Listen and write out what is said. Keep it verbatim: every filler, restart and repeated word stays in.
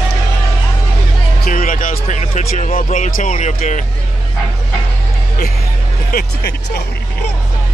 Okay, that guy's painting a picture of our brother Tony up there. Hey, Tony.